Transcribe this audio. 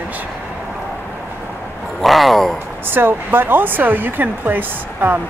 Wow. So, but also you can place